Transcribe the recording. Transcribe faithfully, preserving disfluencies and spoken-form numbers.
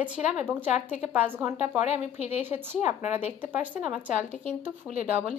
ছিলাম এবং চার থেকে পাঁচ ঘন্টা পরে আমি ফিরে এসেছি। আপনারা দেখতে পাচ্ছেন আমার চালটি কিন্তু ফুলে ডবল।